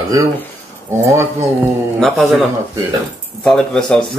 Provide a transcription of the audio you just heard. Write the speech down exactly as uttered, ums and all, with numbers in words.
Viu? Um ótimo Na paz, segunda-feira. Fala aí pro pessoal.